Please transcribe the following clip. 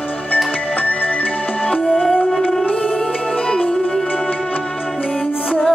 甜蜜蜜，你笑。